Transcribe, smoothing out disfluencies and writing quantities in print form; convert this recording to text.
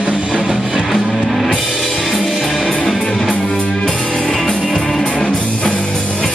(no speech)